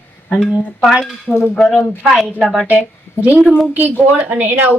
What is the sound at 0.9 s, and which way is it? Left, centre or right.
Speech, centre.